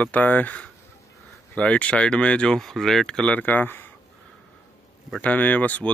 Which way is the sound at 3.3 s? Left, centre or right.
Left.